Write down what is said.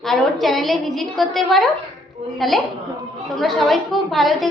আর ওর চ্যানেলে ভিজিট করতে পারো। তাহলে তোমরা সবাই খুব ভালো থেকো।